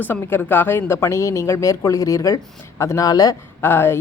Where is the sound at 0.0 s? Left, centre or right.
Left.